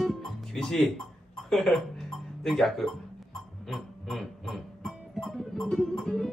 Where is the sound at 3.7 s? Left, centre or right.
Centre.